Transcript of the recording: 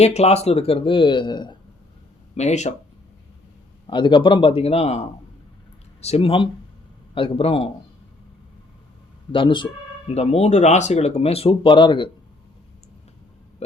கிளாஸில் இருக்கிறது மேஷம், அதுக்கப்புறம் பார்த்திங்கன்னா சிம்மம், அதுக்கப்புறம் தனுசு. இந்த மூன்று ராசிகளுக்குமே சூப்பராக இருக்குது.